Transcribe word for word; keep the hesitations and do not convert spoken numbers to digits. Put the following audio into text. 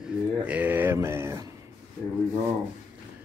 Yeah. Yeah, man. Here we go.